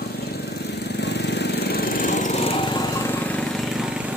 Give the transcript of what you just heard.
(no speech)